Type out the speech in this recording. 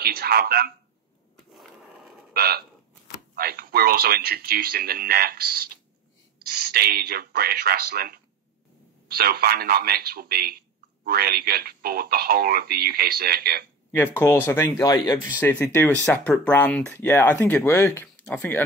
To have them, but like we're also introducing the next stage of British wrestling, so finding that mix will be really good for the whole of the UK circuit. Yeah, of course. I think, like, if they do a separate brand, yeah, I think it'd work. I think.